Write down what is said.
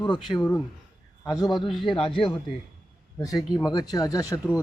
रक्षेवरून आजूबाजूचे जे राजे होते, जसे की मगधचे अजातशत्रू.